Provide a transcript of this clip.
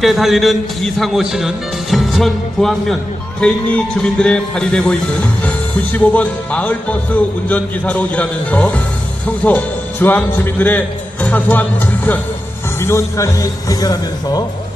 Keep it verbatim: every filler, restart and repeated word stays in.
달리는 이상호 씨는 김천 부항면 해인리 주민들의 발이 되고 있는 구십오 번 마을버스 운전기사로 일하면서 평소 주항 주민들의 사소한 불편, 민원까지 해결하면서.